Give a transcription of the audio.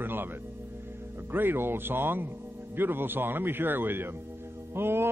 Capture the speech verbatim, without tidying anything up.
Love it. A great old song, beautiful song. Let me share it with you.